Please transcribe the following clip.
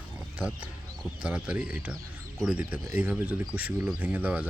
অর্থাৎ খুব তাড়াতাড়ি এটা করে দিতে হবে। এইভাবে যদি কুশিগুলো ভেঙে দেওয়া যায়।